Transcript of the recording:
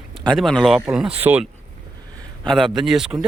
అది మన లోపల ఉన్న సోల్. అది అర్థం చేసుకుంటే.